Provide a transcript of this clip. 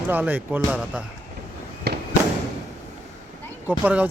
पुढं आलं आहे कोल्हार आता. कोपरगाव.